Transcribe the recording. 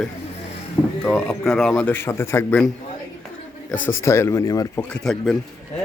তো আপনারা আমাদের সাথে থাকবেন, এসএস থাই অ্যালুমিনিয়ামের পক্ষে থাকবেন।